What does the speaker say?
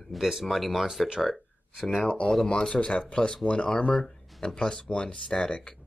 This Mighty Monster chart. So now all the monsters have +1 armor and +1 static.